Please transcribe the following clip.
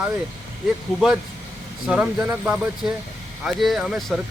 આવે એ ખૂબ જ શરમજનક બાબત છે. આજે અમે સરકાર